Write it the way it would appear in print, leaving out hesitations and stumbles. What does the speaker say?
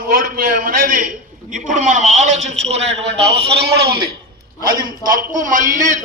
ఓడిపోయామనేది ఇప్పుడు మనం ఆలోచించుకునేటువంటి అవసరం కూడా ఉంది. అది తప్పు మళ్ళీ.